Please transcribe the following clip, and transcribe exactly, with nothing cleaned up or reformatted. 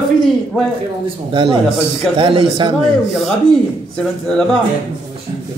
Fini, ouais. Dans les, Ouais, la place du quatrième, dans les où il y a le rabbi, c'est là- là-bas.